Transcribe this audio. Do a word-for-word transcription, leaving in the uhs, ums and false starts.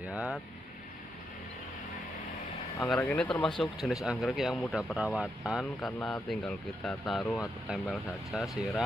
Lihat, anggrek ini termasuk jenis anggrek yang mudah perawatan karena tinggal kita taruh atau tempel saja, siram.